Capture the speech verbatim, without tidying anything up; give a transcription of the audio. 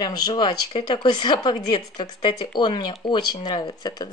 Прям жвачкой такой запах детства. Кстати, он мне очень нравится, этот.